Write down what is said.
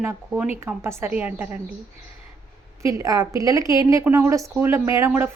కోని కంపల్సరీ అంటారండి. పిల్లలకి ఏం లేకున్నా కూడా స్కూల్లో మేడం కూడా.